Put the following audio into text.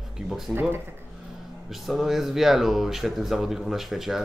W kickboxingu? Tak. Wiesz co, no jest wielu świetnych zawodników na świecie.